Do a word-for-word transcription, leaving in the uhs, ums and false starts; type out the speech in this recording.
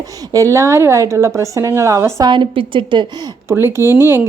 എല്ലാവരുമായിട്ടുള്ള പ്രശ്നങ്ങൾ അവസാനിപ്പിച്ചിട്ട് പുള്ളിക്ക് ഇനിയെങ്കിലും.